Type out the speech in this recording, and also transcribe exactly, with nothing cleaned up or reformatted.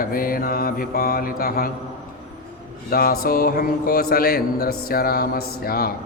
వేనాభిపాలితః. దాసోహం కోసలేంద్రస్య రామస్య.